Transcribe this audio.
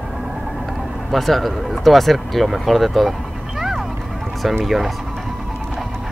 Esto va a ser lo mejor de todo. Son millones.